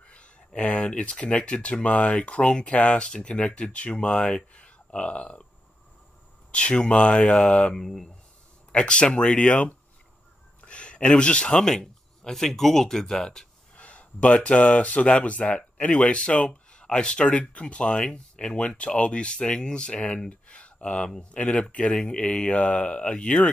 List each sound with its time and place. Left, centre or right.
0.0 s speech: left
6.5 s speech: left
7.7 s speech: centre
8.7 s speech: left
13.7 s speech: left